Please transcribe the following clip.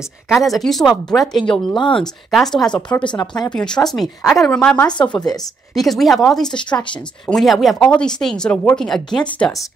God has, if you still have breath in your lungs, God still has a purpose and a plan for you. And trust me, I got to remind myself of this because we have all these distractions and we have all these things that are working against us.